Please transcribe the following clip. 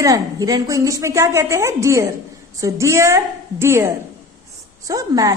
हिरण, हिरण को इंग्लिश में क्या कहते हैं? Deer. So deer, deer. So match.